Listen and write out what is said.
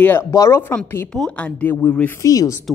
They borrow from people and they will refuse to.